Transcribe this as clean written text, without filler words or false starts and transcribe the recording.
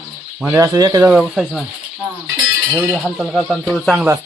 म्हणजे असं एका जागा बसायचं नाही. जेवढी हालचाल करताना तेवढं चांगलं असतं.